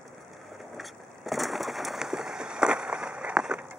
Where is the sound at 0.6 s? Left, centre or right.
Centre.